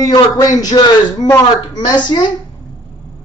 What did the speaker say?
York Rangers, Mark Messier.